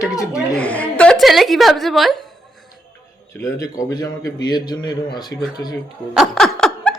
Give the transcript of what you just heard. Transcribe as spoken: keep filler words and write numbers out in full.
কিছু দিলে। তোর ছেলে কি ভাবছে বল? ছেলে হচ্ছে কবে যে আমাকে বিয়ের জন্য এরকম আশীর্বাদ টাশীর্বাদ করবে।